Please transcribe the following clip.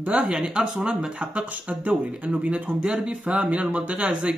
باه يعني أرسنال ما تحققش الدوري لأنه بيناتهم ديربي، فمن المنطقي أعزائي.